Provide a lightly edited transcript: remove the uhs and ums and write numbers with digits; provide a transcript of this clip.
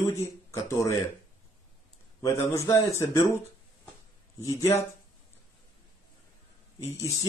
Люди, которые в этом нуждаются, берут, едят. И,